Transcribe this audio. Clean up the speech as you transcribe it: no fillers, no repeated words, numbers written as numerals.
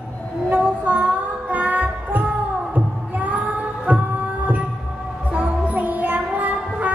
หนูขอกราบก้มยอก่อน ส่งเสียงลำพ